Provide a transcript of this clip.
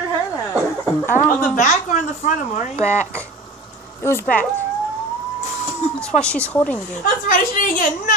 Her head at? On the back or in the front, Amari? Back. It was back. That's why she's holding it. That's right, she didn't get